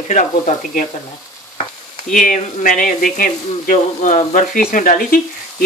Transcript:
फिर आपको बताती क्या करना है। ये मैंने देखें जो बर्फ़ी इसमें डाली थी, ये।